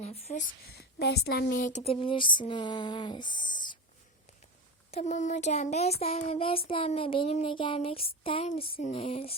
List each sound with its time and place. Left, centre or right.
0.0 s speech: left
0.7 s speech: left; by 3.8 s centre
4.9 s speech: left